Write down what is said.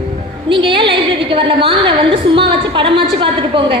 நீங்கள் ஏன் லைப்ரரிக்கு வரல? வாங்க, வந்து சும்மா வச்சு படமாச்சு பார்த்துட்டு போங்க.